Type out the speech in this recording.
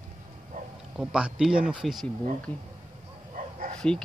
Compartilha no Facebook. Fique.